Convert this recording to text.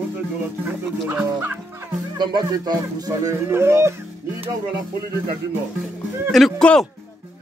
Tamba Keyita Kurusalen, i ni wula. N'i ka wulala foli de ka di ma. I ni ko.